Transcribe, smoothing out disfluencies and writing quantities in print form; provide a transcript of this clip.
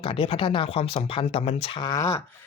กาสได้พัฒนาความสัมพันธ์แต่มันช้า